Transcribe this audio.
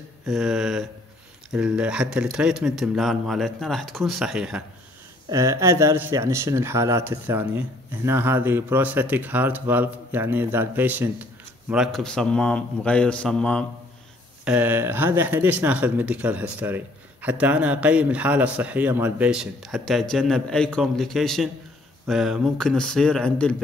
حتى ال treatment plan مالتنا راح تكون صحيحة. Others يعني شنو الحالات الثانية؟ هنا هذه prosthetic heart valve، يعني إذا ال patient مركب صمام، مغير صمام. هذا إحنا ليش ناخذ medical history؟ حتى أنا أقيم الحالة الصحية مال patient، حتى اتجنب اي complication ممكن تصير عند.